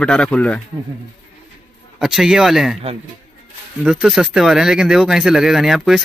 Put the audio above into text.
पिटारा खुल रहा है। अच्छा ये वाले हैं। हाँ जी। दोस्तों सस्ते वाले हैं, लेकिन देखो कहीं से लगेगा नहीं आपको, ये।